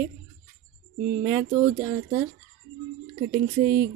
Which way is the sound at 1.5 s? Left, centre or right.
Right.